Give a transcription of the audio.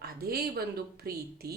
ಅದೇ ಒಂದು ಪ್ರೀತಿ.